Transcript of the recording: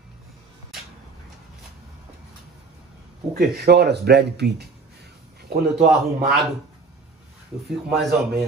Por que choras, Brad Pitt? Quando eu tô arrumado, eu fico mais ou menos.